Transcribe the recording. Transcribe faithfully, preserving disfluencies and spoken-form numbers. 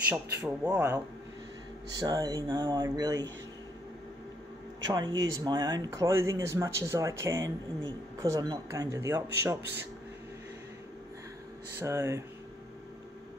Shopped for a while, so you know, I really try to use my own clothing as much as I can in the because I'm not going to the op shops. So.